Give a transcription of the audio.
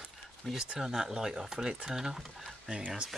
Let me just turn that light off. Will it turn off? There we go, that's better.